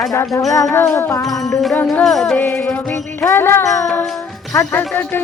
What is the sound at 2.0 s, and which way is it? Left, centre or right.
Speech, centre.